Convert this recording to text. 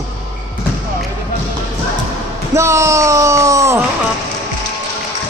No!